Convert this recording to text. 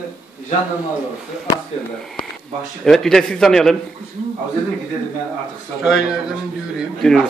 Jandarma arabası, askerler, başlık. Evet, bir de sizi tanıyalım. Abi dedim ki dedim ben artık sıradan Şahin Erdem'in düğünüyüm. Dünür.